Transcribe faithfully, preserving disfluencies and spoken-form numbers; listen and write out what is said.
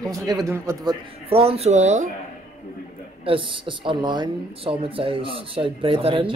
Kom ons gaan kyk wat doen wat wat François is is online saam met sy sy brethren.